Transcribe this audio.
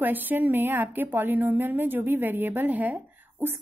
Question में आपके polynomial में जो भी वेरिएबल है उस।